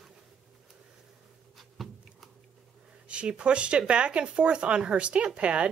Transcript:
She pushed it back and forth on her stamp pad.